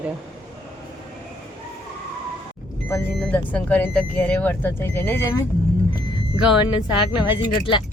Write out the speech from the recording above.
પલ્લીના દર્શન કરીને તો ઘેરે વળતો થઈ જાય નહીં જમીન. ગવાના શાક ને ભાજી રોટલા.